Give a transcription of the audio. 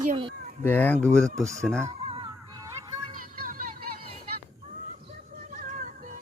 ব্যাং বিপদত পড়ছে না।